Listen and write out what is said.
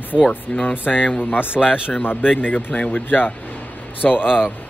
Forth, you know what I'm saying, with my slasher and my big nigga playing with Ja. So,